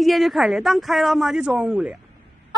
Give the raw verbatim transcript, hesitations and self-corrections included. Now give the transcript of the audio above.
点就开了，当开了嘛就中午了。